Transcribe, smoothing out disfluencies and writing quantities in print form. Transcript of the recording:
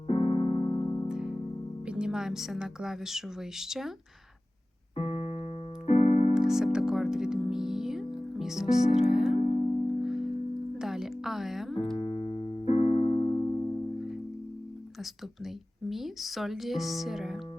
Піднімаємося на клавішу вище. Септакорд від мі, мі, соль, сі, ре. Далі АМ. Наступний мі, соль, дієз, сі, ре.